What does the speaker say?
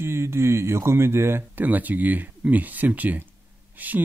འདི་ཡོད་དགོ་མི་འདི་ཏེ་ང་བཅས་ཀྱི་མི་སེམས་ཅན་ཤིང་